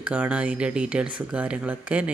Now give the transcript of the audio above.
കാണാം അതിന്റെ ഡീറ്റെയിൽസ് കാര്യങ്ങളൊക്കെ.